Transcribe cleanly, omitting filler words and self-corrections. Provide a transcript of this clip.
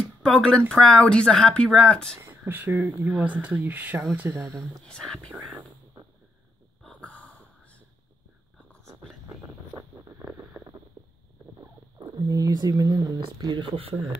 Boggle and proud, he's a happy rat. I'm sure he was until you shouted at him. He's a happy rat. Boggles. Boggles aplenty. And are you zooming in on this beautiful fur?